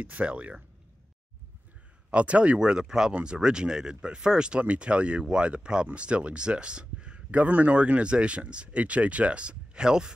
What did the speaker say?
Failure. I'll tell you where the problems originated, but first let me tell you why the problem still exists. Government organizations, HHS, Health